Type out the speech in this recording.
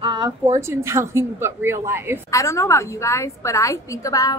Fortune telling, but real life. I don't know about you guys, but I think about